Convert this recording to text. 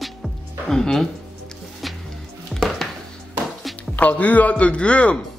I'll see you at the gym.